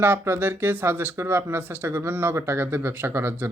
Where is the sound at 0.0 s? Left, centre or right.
Right.